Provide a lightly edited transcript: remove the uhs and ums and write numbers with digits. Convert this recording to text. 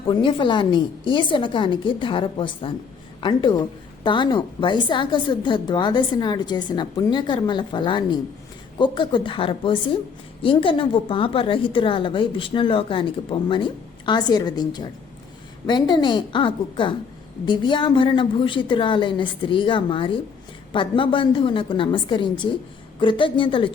పుణ్యఫలాన్ని ఈ శునకానికి ధారపోస్తాను అంటూ తాను వైశాఖ శుద్ధ ద్వాదశి నాడు చేసిన పుణ్యకర్మల ఫలాన్ని కుక్కకు ధారపోసి, ఇంక నువ్వు పాపరహితురాలవై విష్ణులోకానికి పొమ్మని ఆశీర్వదించాడు. వెంటనే ఆ కుక్క దివ్యాభరణ భూషితురాలైన స్త్రీగా మారి పద్మబంధువునకు నమస్కరించి కృతజ్ఞతలు.